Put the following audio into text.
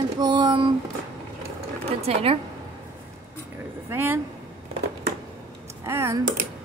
Simple container. Here's the fan. And